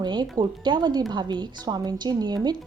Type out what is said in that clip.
कोट्यावधी भाविक स्वामींची नियमित.